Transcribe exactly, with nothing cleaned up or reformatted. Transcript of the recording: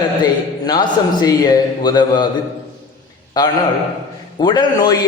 நாசம் செய்ய உதவாது. ஆனால் உடல் நோய்.